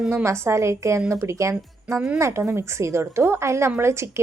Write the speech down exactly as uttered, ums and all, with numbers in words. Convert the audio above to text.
ഒന്ന് മസാലയൊക്കെ ഒന്ന് പിടിക്കാൻ നന്നായിട്ടൊന്ന് മിക്സ് ചെയ്ത് കൊടുത്തു. അതിൽ നമ്മൾ ചിക്കൻ.